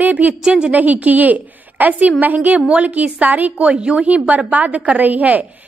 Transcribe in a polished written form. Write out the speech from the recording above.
भी चेंज नहीं किए। ऐसी महंगे मोल की साड़ी को यूं ही बर्बाद कर रही है।